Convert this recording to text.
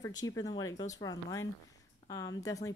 For cheaper than what it goes for online. Definitely.